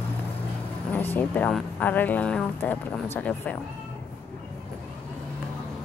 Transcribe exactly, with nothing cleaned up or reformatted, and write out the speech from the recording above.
Así, pero arréglenle ustedes porque me salió feo.